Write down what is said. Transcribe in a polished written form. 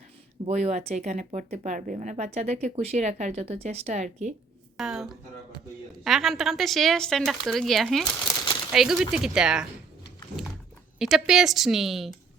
বইও আছে, এখানে পড়তে পারবে। মানে বাচ্চাদেরকে খুশি রাখার যত চেষ্টা আর কি। খানতে খানতে শেষ টাইম ডাক্তারে গিয়া। হ্যাঁ, এইগো ভিত্তি কিতা? এটা পেস্ট নি?